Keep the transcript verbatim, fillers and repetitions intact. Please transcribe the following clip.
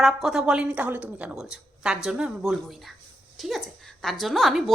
কথা বলেনি, তাহলে তুমি কেন বলছো? তার জন্য আমি বলবোই না, ঠিক আছে? তার জন্য আমি।